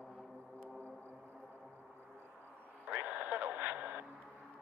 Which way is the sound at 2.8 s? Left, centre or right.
Right.